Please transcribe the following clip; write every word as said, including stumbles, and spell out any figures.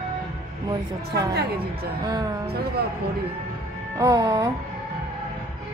머리 좋다. 창작해 진짜. 응. 저거 봐, 머리. 어.